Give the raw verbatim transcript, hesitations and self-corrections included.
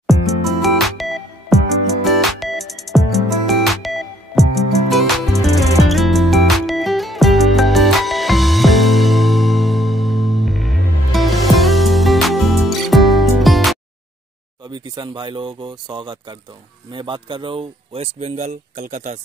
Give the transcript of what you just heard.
सभी किसान भाई लोगों को स्वागत करता हूँ। मैं बात कर रहा हूँ वेस्ट बंगाल कलकत्ता से।